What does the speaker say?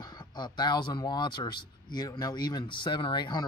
1,000 watts or, you know, even 700 or 800